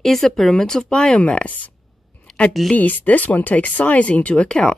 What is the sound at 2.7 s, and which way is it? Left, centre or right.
Speech, left.